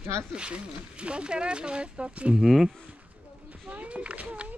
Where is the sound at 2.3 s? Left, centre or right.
Centre.